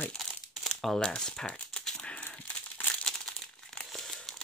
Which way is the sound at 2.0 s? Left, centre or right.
Centre.